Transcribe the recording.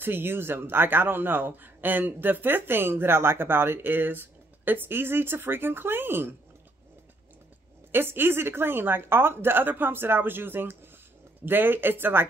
to use them. Like, I don't know. And the fifth thing that I like about it is it's easy to freaking clean. It's easy to clean. Like all the other pumps that I was using, it's like